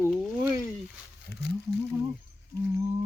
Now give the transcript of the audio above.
อุ้ย